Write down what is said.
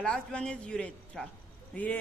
Last one is urethra.